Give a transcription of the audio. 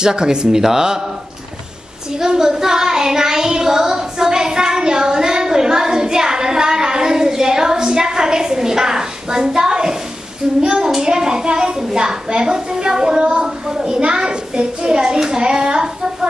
시작하겠습니다. 지금부터 NI북 소백산 여우는 굶어 죽지 않았다라는 주제로 시작하겠습니다. 먼저 중요 정의를 발표하겠습니다. 외부 충격으로 인한 뇌출혈이 저혈압, 쇼크.